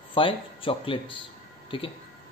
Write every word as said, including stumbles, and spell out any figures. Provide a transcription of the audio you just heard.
five chocolates, ठीक है।